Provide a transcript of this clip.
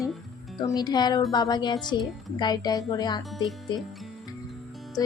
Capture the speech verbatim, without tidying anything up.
তো মিঠাই আর ওর বাবা গেছে গাড়িটায় করে দেখতে। তো।